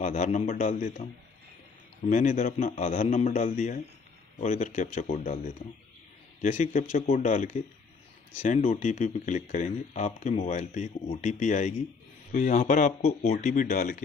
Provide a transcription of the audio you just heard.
आधार number डाल देता हूँ। तो मैंने इधर अपना आधार नंबर डाल दिया है और इधर कैप्चा कोड डाल देता हूँ। जैसे ही कैप्चा कोड डाल के सेंड OTP पे क्लिक करेंगे, आपके मोबाइल पे एक OTP आएगी। तो यहाँ पर आपको OTP डाल के।